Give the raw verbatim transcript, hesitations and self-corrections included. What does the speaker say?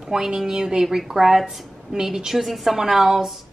Disappointing you. They regret maybe choosing someone else.